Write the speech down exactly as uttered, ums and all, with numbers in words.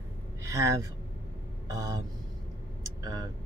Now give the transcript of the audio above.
Have um, uh,